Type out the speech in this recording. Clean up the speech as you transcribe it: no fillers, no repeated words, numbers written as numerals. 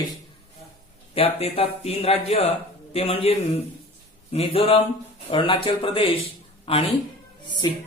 त्यात येतात तीन राज्य, ते म्हणजे मिझोरम, अरुणाचल प्रदेश आणि सिक्कीम.